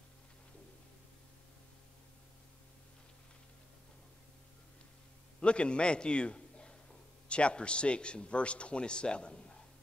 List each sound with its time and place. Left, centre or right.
5.4 s a man's voice: centre